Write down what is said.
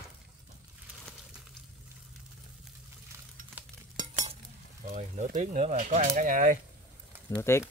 Rồi nửa tiếng nữa mà có ăn cả nhà ơi. Nửa tiếng.